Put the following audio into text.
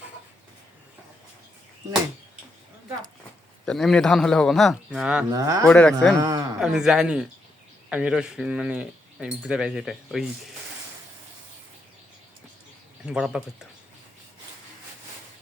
নে। কেন, এমনি ধান হলে হবে না? না। না। পড়ে রাখছেন? আমি জানি, আমি এটা মানে আমি বুঝতে পারছি, এটা ওই বড়াপ্পা করতো।